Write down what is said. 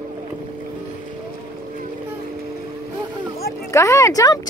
Go ahead, jump.